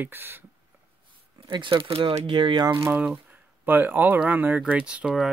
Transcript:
Except for the like Gariamo, but all around they're a great store.